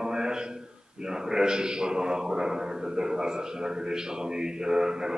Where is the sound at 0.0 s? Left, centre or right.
Centre.